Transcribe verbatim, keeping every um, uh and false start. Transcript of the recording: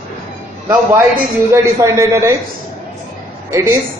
Now why it is user defined data types? It is.